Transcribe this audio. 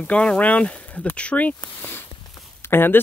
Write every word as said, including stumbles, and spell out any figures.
I've gone around the tree, and this